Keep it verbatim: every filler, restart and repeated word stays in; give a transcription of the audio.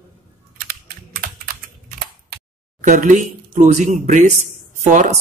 Curly closing brace for.